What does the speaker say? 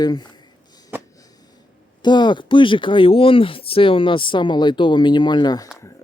Так, Пижик Айон. Це у нас сама лайтова мінімальна.